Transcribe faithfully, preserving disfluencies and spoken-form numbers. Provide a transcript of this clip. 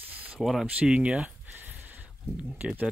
What I'm seeing here. Get that.